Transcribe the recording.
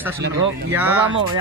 Oh, baba mo.